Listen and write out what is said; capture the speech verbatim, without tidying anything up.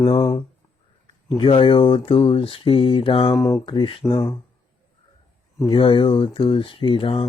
Jayatu Sri Ramakrishna, Jayatu Shriram.